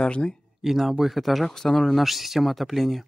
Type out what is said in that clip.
И на обоих этажах установлена наша система отопления.